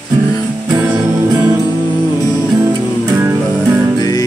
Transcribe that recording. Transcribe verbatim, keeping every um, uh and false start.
Ooh, my baby.